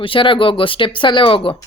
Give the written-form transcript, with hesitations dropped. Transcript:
ಹುಷಾರಾಗಿ ಹೋಗು, ಸ್ಟೆಪ್ಸಲ್ಲೇ ಹೋಗು.